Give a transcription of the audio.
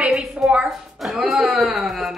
Maybe 4. No.